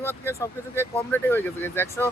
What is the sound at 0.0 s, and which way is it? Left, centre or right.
Speech, centre.